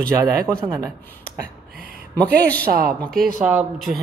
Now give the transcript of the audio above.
याद आया कौन सा गाना है? मुकेश साहब जो हैं।